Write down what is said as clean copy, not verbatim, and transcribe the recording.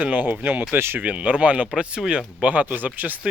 В ньому те, що він нормально працює, багато запчастин.